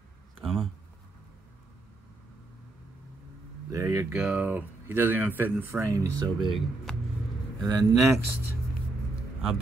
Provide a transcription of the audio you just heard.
Come on. There you go. He doesn't even fit in frame. He's so big. And then next, I